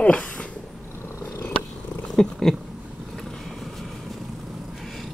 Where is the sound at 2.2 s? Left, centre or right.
Centre.